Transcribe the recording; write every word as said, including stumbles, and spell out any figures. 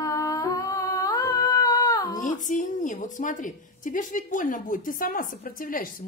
Не тяни. Вот смотри, тебе ж ведь больно будет, ты сама сопротивляешься.